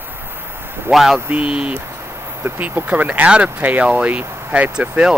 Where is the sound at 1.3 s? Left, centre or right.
Right.